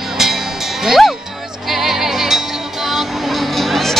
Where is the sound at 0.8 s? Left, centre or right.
Centre.